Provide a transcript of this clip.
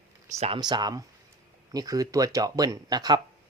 33 นี่คือตัวเจาะเบิ้ลนะครับ